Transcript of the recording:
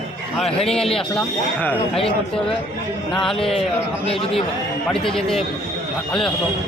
আর হেডিংয়ে নিয়ে আসলাম। হ্যাঁ। হেডিং করতে হবে, না হলে আপনি যদি বাড়িতে যেতে ভালো হতো।